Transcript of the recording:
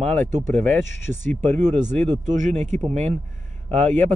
Malo je to preveč, če si prvi v razredu, to že nekaj pomeni. Je pa